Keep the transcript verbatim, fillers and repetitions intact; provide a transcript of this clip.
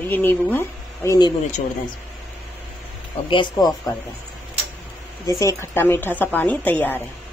ये नींबू है और ये नींबू निचोड़ दें और गैस को ऑफ कर दें। जैसे एक खट्टा मीठा सा पानी तैयार है।